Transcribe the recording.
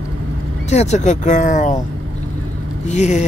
That's a good girl. Yeah.